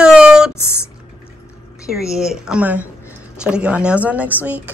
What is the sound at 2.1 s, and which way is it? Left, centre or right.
Speech, centre.